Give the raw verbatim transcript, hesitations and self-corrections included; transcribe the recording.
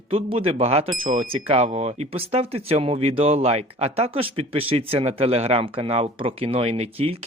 Тут буде багато чого цікавого. І поставте цьому відео лайк. А також підпишіться на телеграм-канал про кіно і не тільки.